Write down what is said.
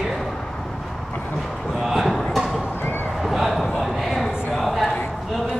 I have a plan for it. Good boy. There we go. That little bit.